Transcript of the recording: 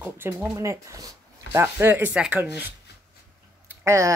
Cooked in 1 minute, about 30 seconds.